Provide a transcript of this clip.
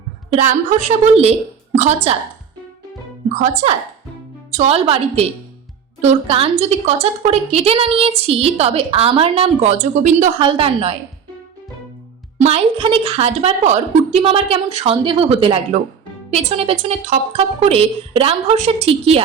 রামভরসা বললে, ঘচাত। ঘচাত? চল বাড়িতে, তোর কান যদি কচাত করে কেটে না নিয়েছি তবে আমার নাম গজগোবিন্দ হালদার নয়। মাইলখানেক হাঁটবার পর কুট্টি মামার কেমন সন্দেহ হতে লাগলো। পেছনে পেছনে থপ থপ করে রামভরসা ঠিকই।